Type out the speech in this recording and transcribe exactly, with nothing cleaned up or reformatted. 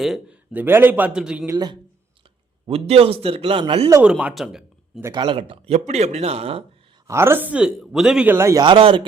இந்த வேலை பார்த்துட்டு இருக்கீங்கல்ல, உத்தியோகஸ்தருக்கெல்லாம் நல்ல ஒரு மாற்றங்க இந்த காலகட்டம். எப்படி அப்படின்னா, அரசு உதவிகள்லாம் யார் யாருக்கு.